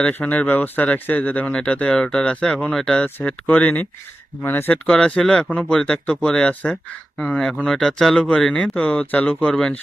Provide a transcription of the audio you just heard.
এয়ারেশনের ব্যবস্থা রাখছে। এই যে দেখুন, এটাতে এয়ারেটর আছে, এখনো এটা সেট করিনি, মানে সেট করা ছিল, এখনো পরিত্যক্ত পড়ে আছে, এখনো এটা চালু করিনি, তো চালু করবেন।